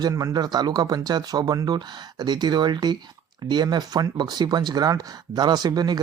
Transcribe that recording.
મંડળ, તાલુકા પંચાયત સ્વભંડોળ, રેતી royalty, DMF fund, Bakshi Panch grant, ધારાસભ્યની.